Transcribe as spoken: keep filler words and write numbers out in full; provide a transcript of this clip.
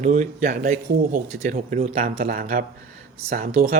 ดูอยากได้คู่ หก เจ็ด เจ็ด หก ไปดูตามตารางครับ สาม ตัวครับ